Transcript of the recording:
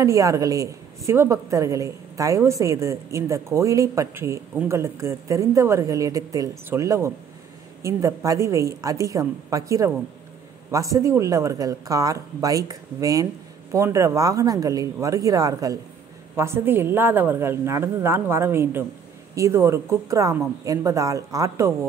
சிவனடியார்களே, சிவபக்தர்களே, தயவு செய்து இந்த கோயிலை பற்றி உங்களுக்கு தெரிந்தவர்களிடத்தில் சொல்லவும், இந்த பதிவை அதிகம் பகிரவும். வசதி உள்ளவர்கள் car, bike, van போன்ற வாகனங்களில் வருகிறார்கள். வசதி இல்லாதவர்கள் நடந்துதான் வர வேண்டும். இது ஒரு குக்கிராமம் என்பதால் ஆட்டோவோ.